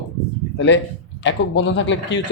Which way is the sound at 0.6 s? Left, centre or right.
Left.